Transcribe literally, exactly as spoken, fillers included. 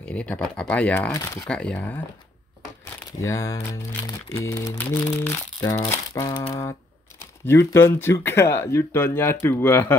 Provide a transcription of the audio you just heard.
Ini dapat apa ya? Dibuka ya. Yang ini dapat Udon juga, Udonnya dua.